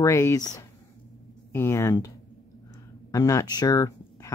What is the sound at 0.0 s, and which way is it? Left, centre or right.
Speech, centre.